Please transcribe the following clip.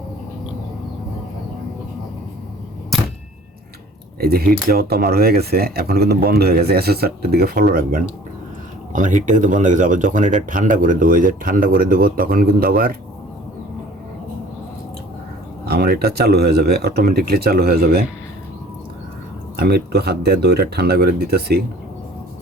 এই যে হিট যাওয়া তো আমার হয়ে গেছে, এখন কিন্তু বন্ধ হয়ে গেছে। এসএসআরটার দিকে ফলো রাখবেন, আমার হিটটা কিন্তু বন্ধ হয়ে গেছে। আবার যখন এটা ঠান্ডা করে দেবো, এই যে ঠান্ডা করে দেবো, তখন কিন্তু আবার আমার এটা চালু হয়ে যাবে, অটোমেটিকলি চালু হয়ে যাবে। আমি একটু হাত দিয়ে দইটা ঠান্ডা করে দিতেছি।